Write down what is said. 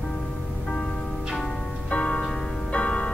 (no speech)